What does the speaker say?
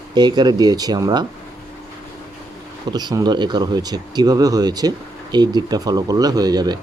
এই আকারে দিয়েছি আমরা, কত সুন্দর একার হয়েছে। কিভাবে হয়েছে এই দিকটা ফলো করলে হয়ে যাবে।